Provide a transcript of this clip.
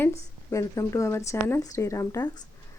Friends, welcome to our channel Sriram Talks.